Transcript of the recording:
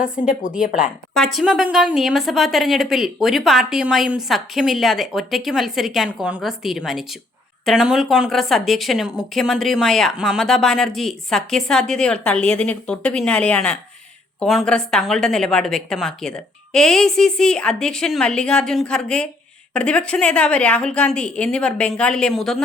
കോൺഗ്രസിന്റെ പുതിയ പ്ലാൻ. പശ്ചിമബംഗാൾ നിയമസഭാ തെരഞ്ഞെടുപ്പിൽ ഒരു പാർട്ടിയുമായും സഖ്യമില്ലാതെ ഒറ്റയ്ക്ക് മത്സരിക്കാൻ കോൺഗ്രസ് തീരുമാനിച്ചു. തൃണമൂൽ കോൺഗ്രസ് അധ്യക്ഷനും മുഖ്യമന്ത്രിയുമായ മമതാ ബാനർജി സഖ്യസാധ്യത തള്ളിയതിന് തൊട്ടുപിന്നാലെയാണ് കോൺഗ്രസ് തങ്ങളുടെ നിലപാട് വ്യക്തമാക്കിയത്. AICC അധ്യക്ഷൻ മല്ലികാർജുൻ ഖർഗെ, പ്രതിപക്ഷ നേതാവ് രാഹുൽ ഗാന്ധി എന്നിവർ ബംഗാളിലെ മുതിർന്ന